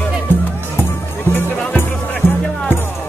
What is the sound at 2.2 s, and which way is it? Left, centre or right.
Music, left.